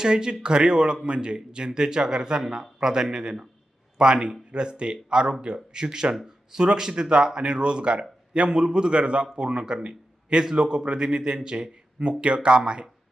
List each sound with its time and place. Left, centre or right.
0.0 s speech: centre